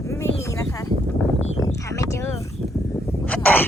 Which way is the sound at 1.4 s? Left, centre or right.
Left.